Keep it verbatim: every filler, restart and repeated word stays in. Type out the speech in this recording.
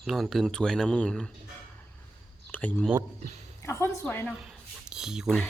นอนตื่นสวยนะมึง ไอ้มด กับคนสวยเนาะ ขี้กูนี่